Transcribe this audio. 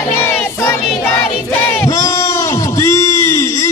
Solidarität! Hoch die